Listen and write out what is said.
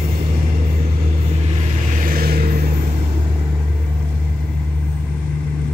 (no speech)